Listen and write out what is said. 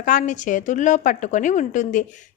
పుస్తకాన్ని చేతుల్లో పట్టుకొని ఉంటుంది.